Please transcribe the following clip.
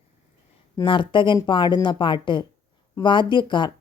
നർത്തകൻ പാടുന്ന പാട്ട് വാദ്യക്കാർ.